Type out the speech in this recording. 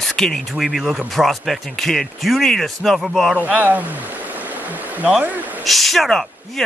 Skinny, dweeby looking prospecting kid, do you need a snuffer bottle? No? Shut up!